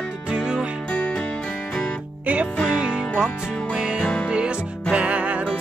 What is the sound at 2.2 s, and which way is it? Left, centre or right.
Music, right.